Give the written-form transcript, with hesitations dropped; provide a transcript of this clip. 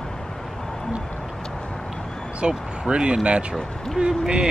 So pretty and natural. What do you mean?